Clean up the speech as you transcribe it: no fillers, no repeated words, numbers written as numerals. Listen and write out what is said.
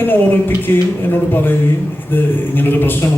എന്നെ ഓർമ്മിപ്പിക്കുകയും എന്നോട് പറയുകയും ഇത് ഇങ്ങനൊരു പ്രശ്നം.